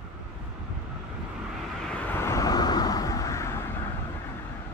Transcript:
(no speech)